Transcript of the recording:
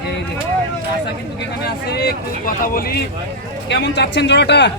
এই যে চাচা কিন্তু এখানে আছে, একটু কথা বলি। কেমন চাচ্ছেন জোড়াটা?